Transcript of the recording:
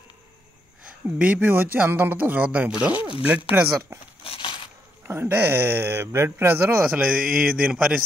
BP వచ్చి ఎంత ఉంటుందో చూద్దాం ఇప్పుడు. బ్లడ్ ప్రెషర్ అంటే బ్లడ్ ప్రెషరు అసలు దీని పరిస్థితి.